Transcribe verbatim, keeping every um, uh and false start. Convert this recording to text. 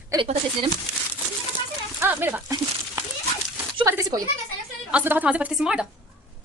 Evet, patateslerim. Aa, merhaba. Şu patatesi koyayım. Aslında daha taze patatesim var da.